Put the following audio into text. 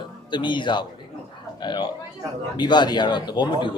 သမီးစားပေါ့လေ။အဲ့တော့မိဘတွေကတော့သဘောမတူ။